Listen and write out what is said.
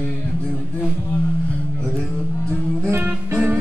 (no speech)